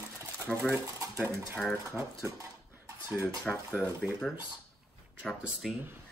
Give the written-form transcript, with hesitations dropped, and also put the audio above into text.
Cover the entire cup to trap the vapors, trap the steam.